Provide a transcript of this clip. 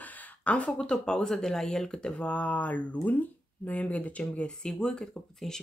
Am făcut o pauză de la el câteva luni, noiembrie, decembrie sigur, cred că puțin și